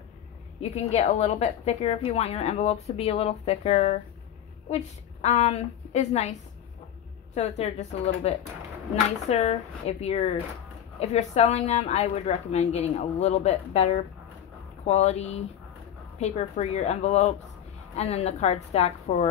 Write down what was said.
You can get a little bit thicker if you want your envelopes to be a little thicker, which is nice, so that they're just a little bit nicer. If you're selling them, I would recommend getting a little bit better quality paper for your envelopes, and then the cardstock for